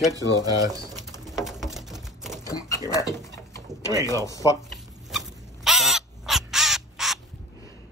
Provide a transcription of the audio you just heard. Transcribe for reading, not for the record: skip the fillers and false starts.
Get your little ass. Come on, come here. Come here, you little fuck. Stop.